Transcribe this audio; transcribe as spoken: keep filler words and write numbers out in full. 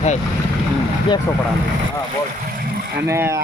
થાય એક ચોપડાના. હા, બોલ. અને.